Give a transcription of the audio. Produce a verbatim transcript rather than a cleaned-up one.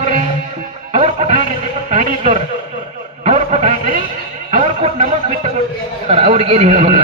ಅವ್ರ ಕೊಟ್ಟು ಹಾಡ್ರಿ, ನಿಮ್ಮ ತಾಡಿ ಇದ್ದವ್ರು ಅವ್ರ ಕೊಟ್ಟು ಹಾಡ್ರಿ, ಅವ್ರ ಕೊಟ್ಟು ನಮಗ್ ಬಿಟ್ಟು ಕೊಟ್ರಿ. ಅವ್ರಿಗೇನು ಹೇಳ್ಬೇಕು?